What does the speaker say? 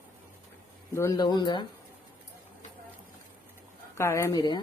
2 लवंगा, काळ्या मिऱ्या.